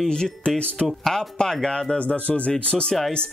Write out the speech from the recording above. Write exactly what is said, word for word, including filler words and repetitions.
De texto apagadas das suas redes sociais.